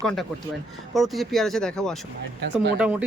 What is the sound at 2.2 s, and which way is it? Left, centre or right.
Speech, right.